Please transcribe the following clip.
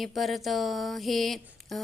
परत हे.